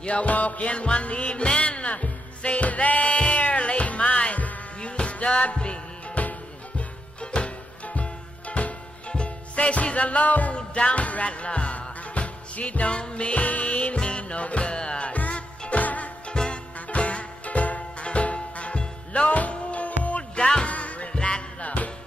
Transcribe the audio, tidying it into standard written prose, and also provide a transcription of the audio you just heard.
You walk in one evening, say there lay my used to be. Say she's a low down rattler, she don't mean me no good. Low down rattler.